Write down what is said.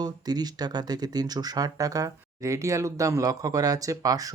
30 টাকা থেকে 360 টাকা। রেডি আলুর দাম লক্ষ্য করা আছে 500।